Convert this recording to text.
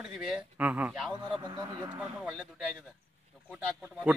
ಹಾಂ ಹಾಂ. ಯಾವನಾರ ಬಂದವನು ಎತ್ತು ಮಾಡ್ಕೊಂಡು ಒಳ್ಳೆ ದುಡ್ಡು ಆಯ್ತದೆ. ನೀವು ಕೂಟ ಹಾಕ್ಕೊಟ್ಟು.